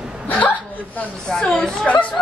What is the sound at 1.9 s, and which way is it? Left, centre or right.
Speech, left.